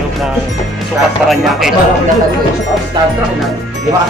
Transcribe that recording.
Loob ng Sucat Parañaque.